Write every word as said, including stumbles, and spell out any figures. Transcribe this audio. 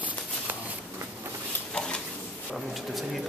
Cetățenii.